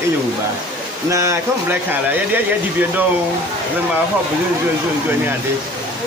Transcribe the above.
Ɛnyɛ wu ba. Na kɛ mɔɔ bɛlɛka la, yɛdeɛ yɛde bie dɔɔnwo, Nzema Hub, nzule, nzule, nzule ne ade.